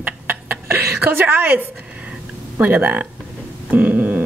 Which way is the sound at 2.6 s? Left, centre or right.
Right.